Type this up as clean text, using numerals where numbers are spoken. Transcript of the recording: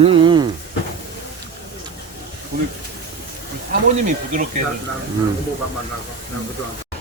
우리 사모님이 부드럽게 해주셨어요. 나 고모가 만나고 나 그동안.